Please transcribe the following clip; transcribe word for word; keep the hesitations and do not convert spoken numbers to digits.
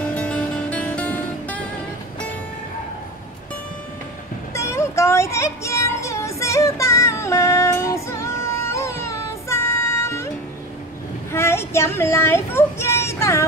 Tiếng còi thét vang như xé tan màn sương xám. Hãy chậm lại phút giây tàu.